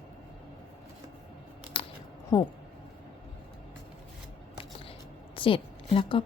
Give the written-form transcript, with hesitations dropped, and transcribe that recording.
6 7 แล้วก็